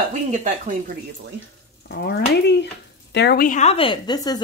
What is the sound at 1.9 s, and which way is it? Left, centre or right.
A woman's voice, left.